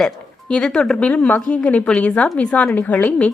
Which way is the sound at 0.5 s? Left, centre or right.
Centre.